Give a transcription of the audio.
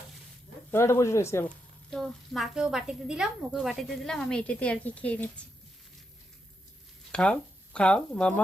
টয়লেটে বসে রয়েছি আমি। তো মাকেও বাটিতে দিলাম, ওকেও বাটিতে দিলাম, আমি এটাতে আর কি খেয়ে নিচ্ছি। খাও খাও মামা।